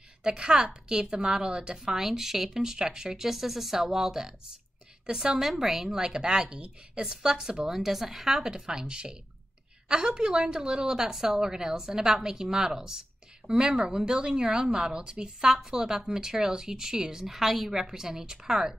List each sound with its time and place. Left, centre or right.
0.4 s a woman's voice: right
5.4 s a woman's voice: centre